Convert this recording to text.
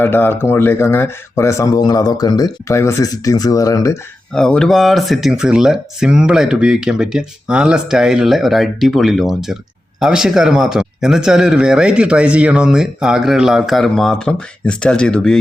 Dark മോഡിലേക്ക്, അങ്ങനെ കുറേ സംഭവങ്ങൾ അതൊക്കെ ഉണ്ട്. പ്രൈവസി സെറ്റിങ്സ് വേറെ ഉണ്ട്. ഒരുപാട് സെറ്റിങ്സ് ഉള്ള സിമ്പിളായിട്ട് ഉപയോഗിക്കാൻ പറ്റിയ നല്ല സ്റ്റൈലുള്ള ഒരു അടിപൊളി ലോഞ്ചർ. ആവശ്യക്കാർ മാത്രം, എന്നുവെച്ചാൽ ഒരു വെറൈറ്റി ട്രൈ ചെയ്യണമെന്ന് ആഗ്രഹമുള്ള ആൾക്കാർ മാത്രം ഇൻസ്റ്റാൾ ചെയ്ത് ഉപയോഗിക്കുക.